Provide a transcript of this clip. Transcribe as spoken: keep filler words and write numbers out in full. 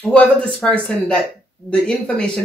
Whoever this person that the information.